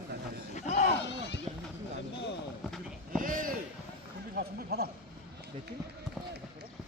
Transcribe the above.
준비 받아. 몇 팀?